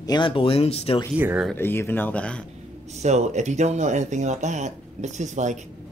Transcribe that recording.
And my balloon's still here, you even know that. So, if you don't know anything about that, this is like